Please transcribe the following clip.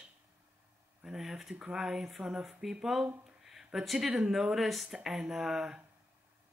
When I have to cry in front of people. But she didn't notice, and.